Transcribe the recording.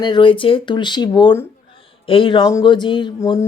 রয়েছে তুলসী বন। এই রঙ্গজির মন্দির।